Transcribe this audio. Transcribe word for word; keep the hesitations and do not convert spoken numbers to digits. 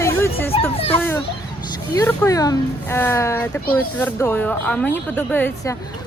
Продаються з товстою шкіркою, е, такою твердою, а мені подобається.